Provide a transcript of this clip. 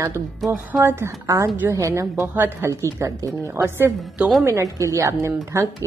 तो बहुत आंच जो है ना बहुत हल्की कर देनी है और सिर्फ 2 मिनट के लिए आपने ढक के।